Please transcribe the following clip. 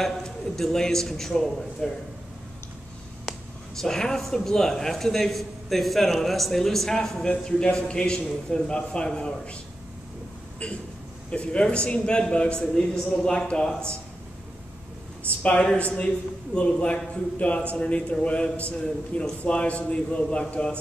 That delays control right there. So half the blood, after they've fed on us, they lose half of it through defecation within about 5 hours. If you've ever seen bed bugs, they leave these little black dots. Spiders leave little black poop dots underneath their webs, and flies leave little black dots.